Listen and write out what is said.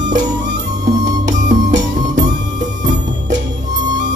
(no speech)